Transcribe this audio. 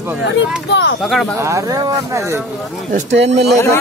Stand में लेकर।